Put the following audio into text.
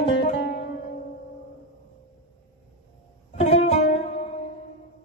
(no speech)